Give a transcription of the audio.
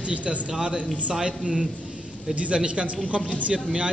Dass gerade in Zeiten dieser nicht ganz unkomplizierten Mehrheit.